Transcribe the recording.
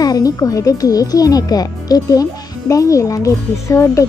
තරිණි කොහෙද ගියේ කියන එක. ඉතින් දැන් ඊළඟ එපිසෝඩ්.